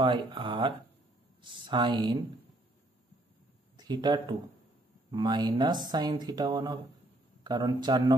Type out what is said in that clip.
By r sine theta two minus sine theta one হবে, কারণ 4 নম্বর।